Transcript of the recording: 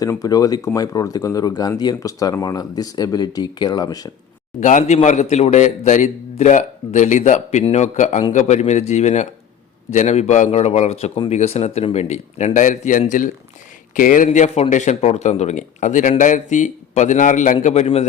പുരോഗതിക്കുമായി പ്രവർത്തിക്കുന്ന ഒരു ഗാന്ധിയൻ പ്രസ്ഥാനമാണ് this ability Kerala mission. Gandhi മാർഗത്തിലൂടെ ദരിദ്ര, ദളിത, പിന്നോക്ക, അംഗപരിമിത ജനവിഭാഗങ്ങളുടെ വളർച്ചയ്ക്കും വികസനത്തിനും വേണ്ടി 2005-ൽ care India foundation പ്രവർത്തനം തുടങ്ങി. അത് 2016-ൽ അംഗപരിമിത.